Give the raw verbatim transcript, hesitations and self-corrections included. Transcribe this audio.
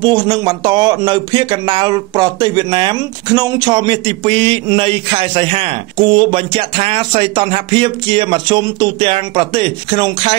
ពស់នឹងបន្តនៅភាគកណ្ដាលប្រទេសវៀតណាមក្នុងឆមាសទីពីរនៃខែសីហា។ គួរបញ្ជាក់ថា សីតុណ្ហភាពជាមធ្យមទូទាំងប្រទេសក្នុងខែ